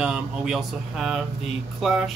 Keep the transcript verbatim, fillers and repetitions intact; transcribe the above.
Um, oh, we also have the Clash.